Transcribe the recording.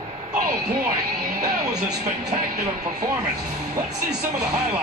Oh boy, that was a spectacular performance. Let's see some of the highlights.